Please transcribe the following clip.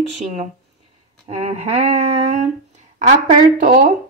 Aham. Apertou.